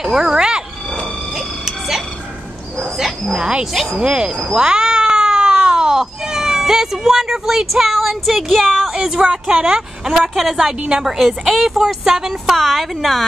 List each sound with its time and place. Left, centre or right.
0.0 s a sound: centre
3.3 s speech: right
3.7 s speech: centre
4.0 s speech: right
4.6 s cat: centre
8.9 s speech: centre
9.8 s speech: centre
12.5 s speech: centre